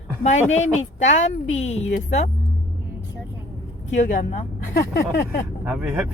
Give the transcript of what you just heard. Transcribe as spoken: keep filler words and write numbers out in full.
My name is Dambi 이랬어? 음, 기억이 안 나. 기억이 안 나? 담비.